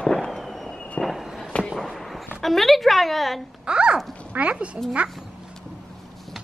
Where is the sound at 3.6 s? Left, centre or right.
Centre.